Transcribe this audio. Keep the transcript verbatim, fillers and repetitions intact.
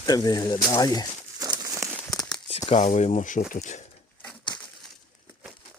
Виглядає. Цікаво йому, що тут.